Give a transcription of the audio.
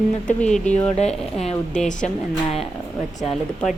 ഇന്നത്തെ വീഡിയോയുടെ ഉദ്ദേശം എന്ന് വെച്ചാൽ ഇത്.